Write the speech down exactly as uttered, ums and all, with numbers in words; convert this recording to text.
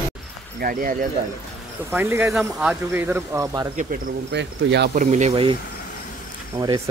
गाडी आल्यावर झालं. तो फाइनली गाइस, हम आ चुके इधर अ, भारत के पेट्रोल पंप पे. तो यहाँ पर मिले भाई हमारे.